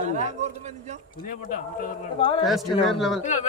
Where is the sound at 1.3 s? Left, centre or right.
Left.